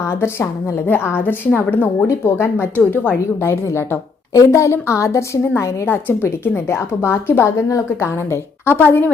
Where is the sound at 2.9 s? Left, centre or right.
Left.